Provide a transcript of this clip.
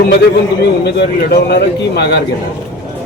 मध्ये पण तुम्ही उमेदवारी लढवणार की माघार घेणार?